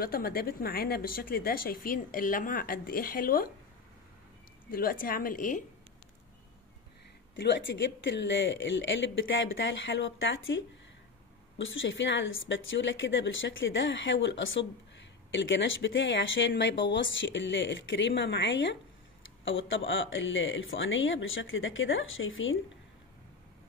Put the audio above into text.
ما دابت معانا بالشكل ده، شايفين اللمعة قد إيه حلوة. دلوقتي هعمل إيه؟ دلوقتي جبت القالب بتاعي بتاع الحلوة بتاعتي، بصوا شايفين على السباتيولا كده بالشكل ده. هحاول أصب الجناش بتاعي عشان ما يبوظش الكريمة معايا أو الطبقة الفوقانيه بالشكل ده كده، شايفين.